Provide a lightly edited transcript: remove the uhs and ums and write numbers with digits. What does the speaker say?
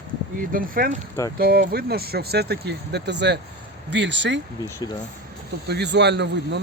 І Донфенг, то видно, що все-таки ДТЗ більший, Більший, да. тобто візуально видно.